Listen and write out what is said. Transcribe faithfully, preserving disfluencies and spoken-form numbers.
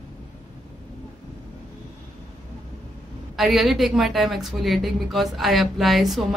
I really take my time exfoliating because I apply so much.